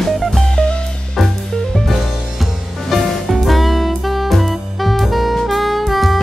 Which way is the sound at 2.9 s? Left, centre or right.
Centre.